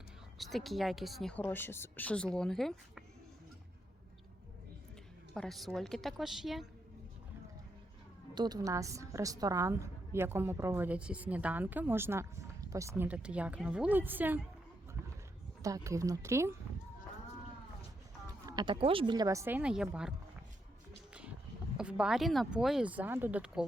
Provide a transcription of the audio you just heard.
Ось такі якісні хороші шезлонги. Парасольки також є. Тут в нас ресторан, в якому проводяться сніданки. Можна поснідати як на вулиці, так і внутрі. А також біля басейна є бар. В барі напої за додаткову.